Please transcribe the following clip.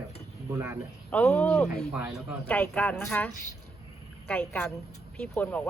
โบราณเนี่ย โอ้ ไถควายแล้วก็ ไก่กันนะคะ ไก่กัน พี่พลบอกว่า